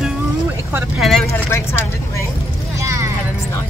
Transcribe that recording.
To Equarapele, we had a great time, didn't we? Yeah. We had a nice